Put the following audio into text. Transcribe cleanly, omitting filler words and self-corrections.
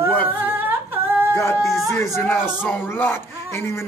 Got these ins and outs on lock. Ain't even.